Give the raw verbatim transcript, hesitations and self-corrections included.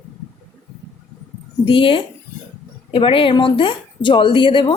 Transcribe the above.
দিয়ে এবারে এর মধ্যে জল দিয়ে দেব।